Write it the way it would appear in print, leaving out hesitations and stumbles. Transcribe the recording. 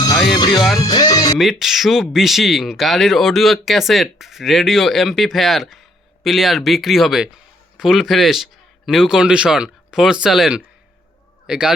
Hi everyone, Mitsubishi গাড়ির audio cassette, radio, amplifier, player বিক্রি হবে। Full fresh, new condition, four channel। এই গাড়ি।